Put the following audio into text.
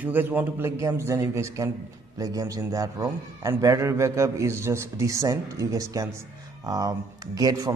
If you guys want to play games, then you guys can play games in that ROM, and battery backup is just decent. You guys can get from.